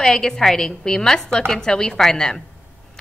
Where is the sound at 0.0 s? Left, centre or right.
Centre.